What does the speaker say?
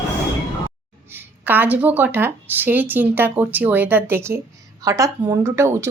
কাচবো কটা সেই চিন্তা করছি ওয়েদার দেখে। হঠাৎ মুন্ডুটা উঁচু।